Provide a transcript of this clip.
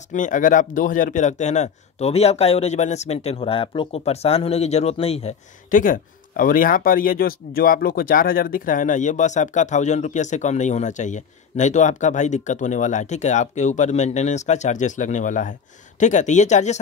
में अगर आप 2000 रुपये रखते हैं ना तो भी आपका average balance maintain हो रहा है, आप लोग को परेशान होने की ज़रूरत नहीं है, ठीक है। और यहाँ पर ये जो आप लोग को 4000 दिख रहा है ना, ये बस आपका 1000 रुपये से कम नहीं होना चाहिए, नहीं तो आपका भाई दिक्कत होने वाला है, ठीक है। आपके ऊपर मेंटेनेंस का चार्जेस लगने वाला है, ठीक है। तो ये चार्जेस।